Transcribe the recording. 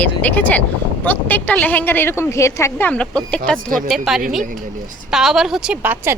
দেখেছেন প্রত্যেকটা লেহেঙ্গার এরকম ঘের থাকবে, আমরা প্রত্যেকটা ধরতে পারিনি, তা আবার হচ্ছে বাচ্চা।